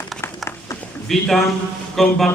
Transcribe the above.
Witam kombatantów.